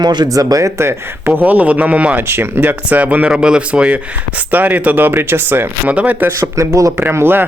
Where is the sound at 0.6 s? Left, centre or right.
Right.